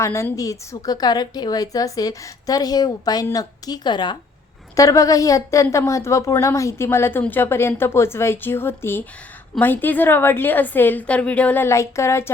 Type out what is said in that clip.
आनंदित, सुखकारक ठेवायचं असेल तर हे उपाय नक्की करा. तर बघा, ही अत्यंत महत्त्वपूर्ण माहिती मला तुमच्यापर्यंत पोचवायची होती. माहिती जर आवडली असेल तर व्हिडिओला लाईक करा.